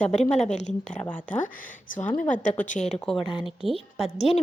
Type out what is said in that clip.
శబరిమల వెళ్ళిన తర్వాత స్వామి వద్దకు చేరుకోవడానికి 18.